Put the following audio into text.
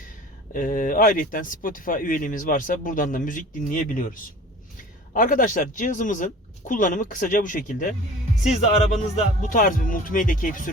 Ayrıca Spotify üyeliğimiz varsa buradan da müzik dinleyebiliyoruz. Arkadaşlar, cihazımızın kullanımı kısaca bu şekilde. Siz de arabanızda bu tarz bir multimedya keyfi.